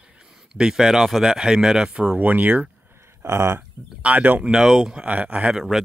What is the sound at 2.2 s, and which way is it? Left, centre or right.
Speech, right.